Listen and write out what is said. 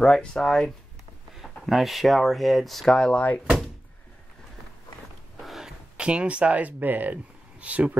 Right side, nice shower head, skylight, king size bed, super.